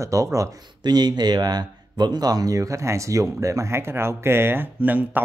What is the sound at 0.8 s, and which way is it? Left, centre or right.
Speech, right.